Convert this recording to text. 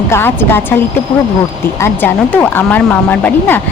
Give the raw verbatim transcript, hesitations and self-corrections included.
গাছ গাছালিতে পুরো ভর্তি। আর জানো তো, আমার মামার বাড়ি না।